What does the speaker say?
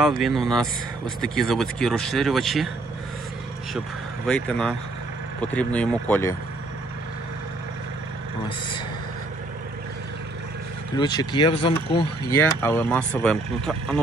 Він у нас ось такі заводські розширювачі, щоб вийти на потрібну йому колію. Ось. Ключик є в замку, є, але маса вимкнута. А ну.